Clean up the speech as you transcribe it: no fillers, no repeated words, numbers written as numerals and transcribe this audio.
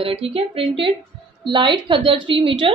है, ठीक है। प्रिंटेड लाइट खद्दर 3 मीटर।